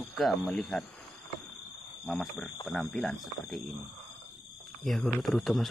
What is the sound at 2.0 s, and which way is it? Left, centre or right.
Speech, centre.